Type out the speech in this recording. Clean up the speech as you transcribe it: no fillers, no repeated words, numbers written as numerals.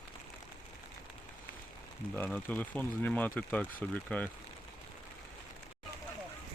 Да, на телефон знімати так собі кайф.